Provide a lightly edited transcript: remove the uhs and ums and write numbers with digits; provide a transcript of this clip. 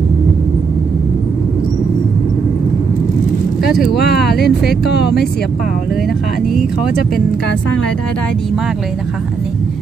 ก็ถือว่าเล่นเฟซก็ไม่เสียเปล่าเลยนะคะ อันนี้เขาจะเป็นการสร้างรายได้ได้ดีมากเลยนะคะ อันนี้